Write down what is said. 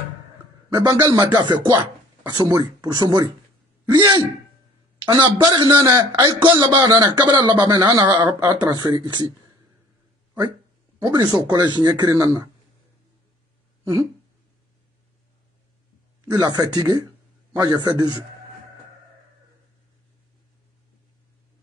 Mais Bangal Mata a fait quoi à Sombori, pour Sombori? Rien. On a barre nana, à école là-bas, nana, Kabara là-bas, maintenant, on a transféré ici. Oui. On peut au collège, il y a nana. Il a fatigué. Moi, j'ai fait 2 jours.